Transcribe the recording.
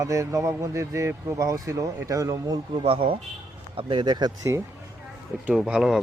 আমাদের নবাবগঞ্জের যে প্রবাহ ছিল এটা হলো মূল প্রবাহ, আপনাকে দেখাচ্ছি একটু ভালোভাবে।